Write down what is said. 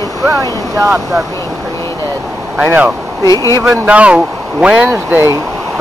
Is growing and jobs are being created. I know. Even though Wednesday,